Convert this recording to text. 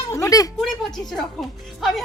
মুটি। 20-25 রকম আমি।